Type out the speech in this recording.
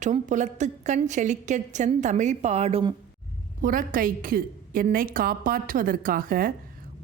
புலத்துக்கண் செழிக்கச் செந்தமிழ் பாடும். புறக்கைக்கு என்னை காப்பாற்றுவதற்காக.